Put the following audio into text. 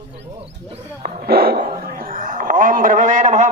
ఓం ప్రభువే నమః.